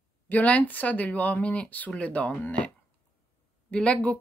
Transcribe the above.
Violenza degli uomini sulle donne. Vi leggo.